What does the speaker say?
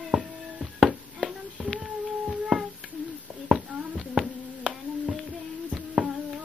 And I'm sure you'll like since it's on to me and I'm leaving tomorrow.